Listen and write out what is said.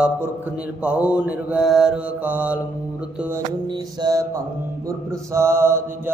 पुरख निरभउ निरवैर अकाल मूरत अजूनी सैभं गुर प्रसाद।